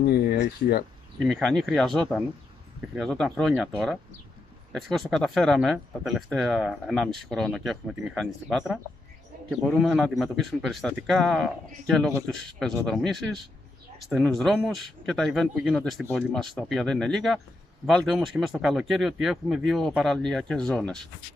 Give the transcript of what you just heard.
Η μηχανή χρειαζόταν και χρειαζόταν χρόνια τώρα. Ευτυχώς το καταφέραμε τα τελευταία 1,5 χρόνο και έχουμε τη μηχανή στην Πάτρα και μπορούμε να αντιμετωπίσουμε περιστατικά και λόγω της πεζοδρομήσης, στενούς δρόμους και τα event που γίνονται στην πόλη μας, τα οποία δεν είναι λίγα. Βάλτε όμως και μέσα στο καλοκαίρι ότι έχουμε δύο παραλιακές ζώνες.